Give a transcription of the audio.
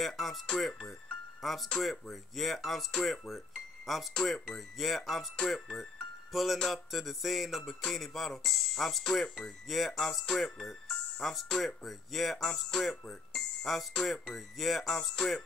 Yeah, I'm Squidward. I'm Squidward. Yeah, I'm Squidward. I'm Squidward. Yeah, I'm Squidward. Pulling up to the scene of Bikini Bottom. I'm Squidward. Yeah, I'm Squidward. I'm Squidward. Yeah, I'm Squidward. I'm Squidward. Yeah, I'm Squidward.